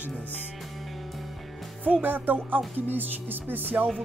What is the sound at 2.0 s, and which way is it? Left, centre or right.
Speech, right.